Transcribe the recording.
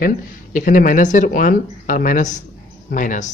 এখানে মাইনাসের 1 আর minus minus.